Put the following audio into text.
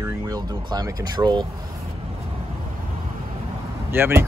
Steering wheel, dual climate control. You have any